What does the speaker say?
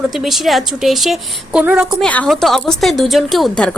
প্রতিবেশীরা ছুটে এসে কোনো রকমে আহত অবস্থায় দুজনকে উদ্ধার।